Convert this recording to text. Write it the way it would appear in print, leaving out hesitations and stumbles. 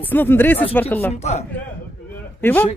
صنوط ندريسي تبارك الله. ايوا.